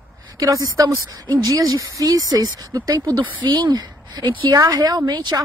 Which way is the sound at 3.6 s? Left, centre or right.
Right.